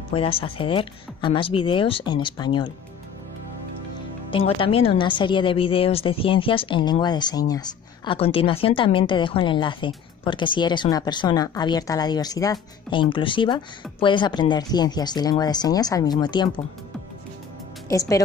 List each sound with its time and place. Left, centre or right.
0.1 s a woman's voice: left
4.3 s a woman's voice: left
17.8 s speech: centre